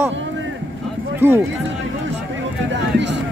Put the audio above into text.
تو.